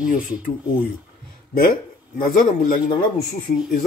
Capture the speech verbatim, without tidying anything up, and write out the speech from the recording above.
Nyonso tu oyo, mais naza na molangi na nga mosusu eza.